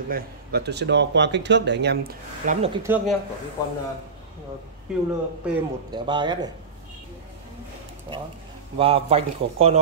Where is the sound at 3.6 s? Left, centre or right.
Centre.